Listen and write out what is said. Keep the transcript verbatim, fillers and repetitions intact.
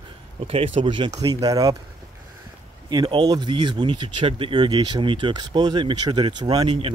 Okay, so we're gonna clean that up. And all of these, we need to check the irrigation. We need to expose it, make sure that it's running and